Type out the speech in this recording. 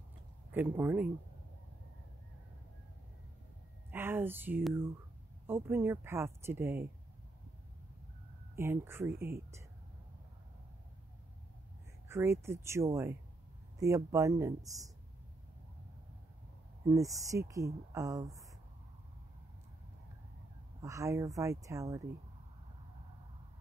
Good morning. As you open your path today and create the joy, the abundance, and the seeking of a higher vitality.